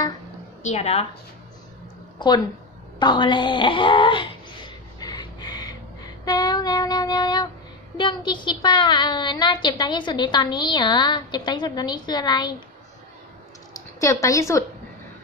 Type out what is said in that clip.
เกลียดเหรอ คนตอแหล แล้ว เรื่องที่คิดว่าน่าเจ็บใจที่สุดในตอนนี้เหรอ เจ็บใจที่สุดตอนนี้คืออะไร เจ็บใจที่สุด